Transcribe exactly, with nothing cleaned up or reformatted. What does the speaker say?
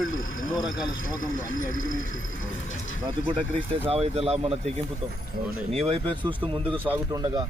ఎన్నో రకాల శోధనలు అన్ని అధిగమించి బ్రతుకుట క్రీస్తే చావైతే లాభమన్న తెగింపుతో నీ వైపే చూస్తూ ముందుకు సాగుతుండగా.